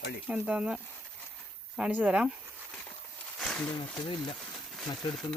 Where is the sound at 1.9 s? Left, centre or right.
Right.